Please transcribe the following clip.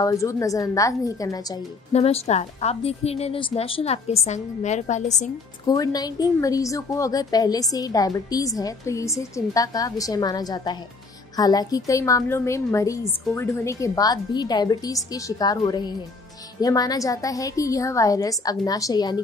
बावजूद नजरअंदाज नहीं करना चाहिए। नमस्कार, आप देख रहे हैं India news national, आपके संग मैं रूपाली सिंह। कोविड-19 मरीजों को अगर पहले से ही डायबिटीज है तो इसे चिंता का विषय माना जाता है। हालांकि कई मामलों में मरीज कोविड होने के बाद भी डायबिटीज के शिकार हो रहे हैं। यह माना जाता है कि यह वायरस अग्नाशय यानी